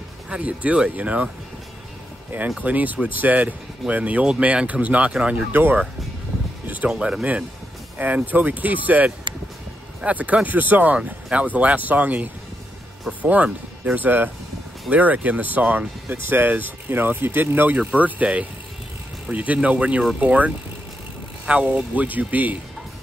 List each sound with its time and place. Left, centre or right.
0.3 s speech: centre
2.6 s speech: right
6.9 s speech: centre